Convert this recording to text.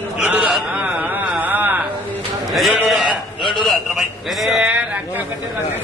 710, 710 ರೂಪಾಯಿ.